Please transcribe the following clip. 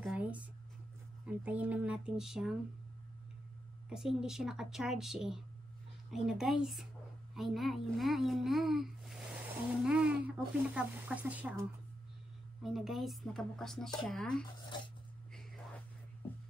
Guys, antayin lang natin siyang, kasi hindi siya naka-charge eh. Ay na guys. Ay na, ayun na, ayun na. Ayun na. Okay, nakabukas na siya oh. Ay na guys, nakabukas na siya.